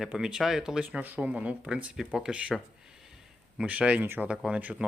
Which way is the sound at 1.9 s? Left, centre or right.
Centre.